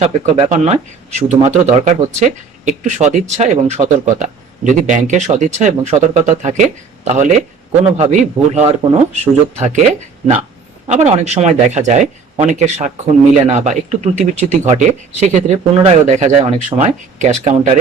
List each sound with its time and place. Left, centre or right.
0.0 s speech: right
10.8 s speech: right